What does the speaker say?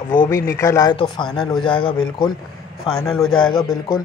वो भी निकल आए तो फाइनल हो जाएगा, बिल्कुल फाइनल हो जाएगा बिल्कुल।